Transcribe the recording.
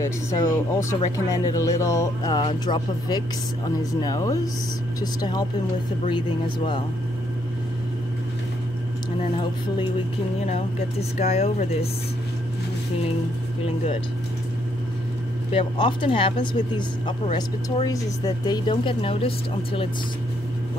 So also recommended a little drop of Vicks on his nose just to help him with the breathing as well. And then hopefully we can, you know, get this guy over this feeling good. What often happens with these upper respiratories is that they don't get noticed until it's